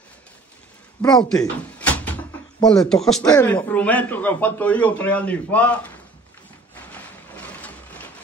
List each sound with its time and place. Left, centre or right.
1.3 s door: centre
3.2 s a man's voice: centre
6.9 s a sound: centre